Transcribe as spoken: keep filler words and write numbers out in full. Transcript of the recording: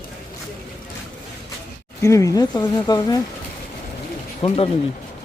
কি নিবি? নে, তাড়াতাড়ি নে, তাড়াতাড়ি নে। কোনটা নিবি?